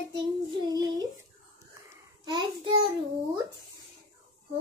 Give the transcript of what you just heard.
Trees has the roots.